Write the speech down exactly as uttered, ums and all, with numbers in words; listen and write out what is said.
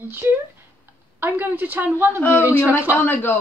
You? I'm going to turn one of you into Oh, you're a clock. McGonagall.